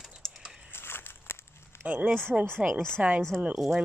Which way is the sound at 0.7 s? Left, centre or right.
Left.